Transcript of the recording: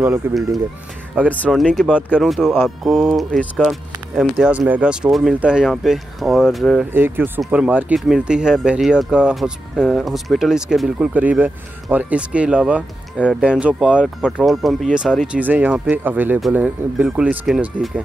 वालों की बिल्डिंग है। अगर सराउंडिंग की बात करूं तो आपको इसका इम्तियाज़ मेगा स्टोर मिलता है यहाँ पे, और एक सुपर मार्केट मिलती है, बहरिया का हॉस्पिटल इसके बिल्कुल करीब है, और इसके अलावा Denso park, petrol pump, ये सारी चीज़ें यहाँ पे अवेलेबल हैं, बिल्कुल इसके नज़दीक हैं।